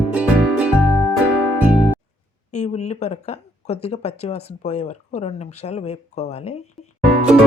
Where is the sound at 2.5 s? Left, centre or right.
Left.